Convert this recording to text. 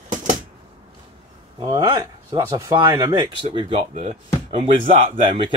Alright, so that's a finer mix that we've got there. And with that then we can